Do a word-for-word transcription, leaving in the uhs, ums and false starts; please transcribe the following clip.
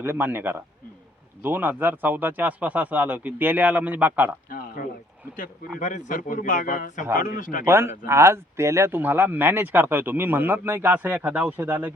सगळे मान्य करा. दोन हजार चौदाच्या आसपास असं आलं की तेले आला म्हणजे बाग काढा. हा. मग त्या पूर्वी भरपूर बरेच संपून गेले, बागा बाग संपून काढूनच टाकल्या पण बऱ्याच जणांनी. आज तेल्या तुम्हाला मॅनेज करता येतो. मी म्हणत नाही की असं एखादं औषध आलं.